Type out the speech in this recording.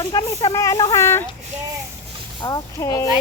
Doon kami sa may ano ha. Okay.